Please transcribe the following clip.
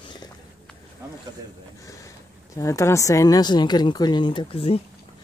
Cioè, tra una senna, non sono neanche rincoglionita così.